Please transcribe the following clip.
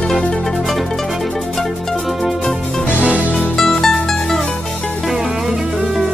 (no speech)